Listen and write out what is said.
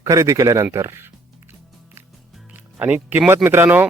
खरेदी केल्यानंतर. आणि किंमत मित्रांनो.